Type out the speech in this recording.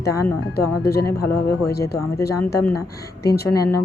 তা নয়, তো আমার দুজনে ভালোভাবে হয়ে যেত। আমি তো জানতাম না 399।